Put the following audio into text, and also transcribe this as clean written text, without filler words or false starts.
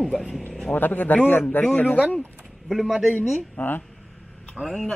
Juga sih. Oh, tapi dari kalian ya? dulu Kan belum ada ini. Hah? Orang.